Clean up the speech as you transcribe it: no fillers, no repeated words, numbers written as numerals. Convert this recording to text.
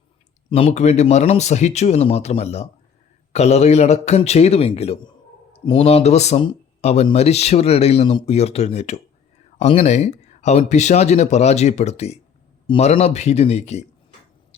നമുക്ക് വേണ്ടി മരണം സഹിച്ചു എന്ന് മാത്രമല്ല, കല്ലറയിലടക്കം ചെയ്തുവെങ്കിലും മൂന്നാം ദിവസം അവൻ മരിച്ചവരുടെ ഇടയിൽ നിന്നും ഉയർത്തെഴുന്നേറ്റു. അങ്ങനെ അവൻ പിശാചിനെ പരാജയപ്പെടുത്തി, മരണഭീതി നീക്കി.